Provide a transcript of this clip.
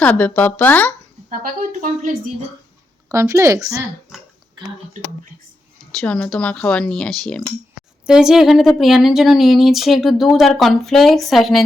খাবে পাপা? পাপাকেও একটু কর্নফ্লেক্স দিয়ে দে। কর্নফ্লেক্স? হ্যাঁ, খাওয়া একটু কর্নফ্লেক্স। চলো তোমার খাবার নিয়ে আসি আমি। তো এই যে এখানে তো প্রিয়ানের জন্য নিয়ে নিয়েছি একটু দুধ আর কর্নফ্লেক্স। এখানে।